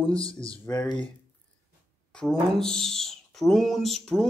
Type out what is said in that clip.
Prunes is very prunes.